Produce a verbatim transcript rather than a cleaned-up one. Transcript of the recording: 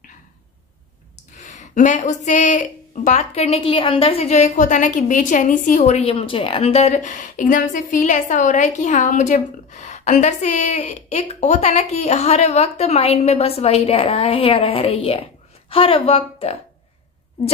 मैं उससे बात करने के लिए अंदर से जो एक होता है ना कि बेचैनी सी हो रही है मुझे अंदर, एकदम से फील ऐसा हो रहा है कि हाँ मुझे अंदर से एक होता है ना कि हर वक्त माइंड में बस वही रह रहा है या रह रही है हर वक्त।